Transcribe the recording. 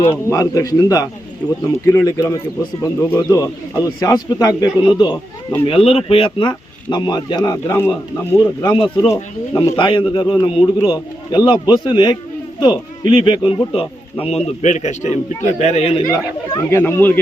ಮಾರ್ಗದರ್ಶನದಿಂದ ಇವತ್ತು ನಮ್ಮ ಕೀಲೋಹಳ್ಳಿ ಗ್ರಾಮಕ್ಕೆ ಬಸ್ ಬಂದು ಹೋಗೋದು ಅದು ಶಾಶ್ವತ ಆಗಬೇಕು ಅನ್ನೋದು ನಮ್ಮೆಲ್ಲರೂ ಪ್ರಯತ್ನ. ನಮ್ಮ ಜನ ಗ್ರಾಮ, ನಮ್ಮೂರ ಗ್ರಾಮಸ್ಥರು, ನಮ್ಮ ತಾಯಂದ್ರರು, ನಮ್ಮ ಹುಡುಗರು ಎಲ್ಲ ಬಸ್ಸನ್ನು ಎತ್ತು ಇಳಿಬೇಕು ಅಂದ್ಬಿಟ್ಟು ನಮ್ಮೊಂದು ಬೇಡಿಕೆ ಅಷ್ಟೇ. ಬಿಟ್ಟರೆ ಬೇರೆ ಏನೂ ಇಲ್ಲ ನಮಗೆ ನಮ್ಮೂರಿಗೆ.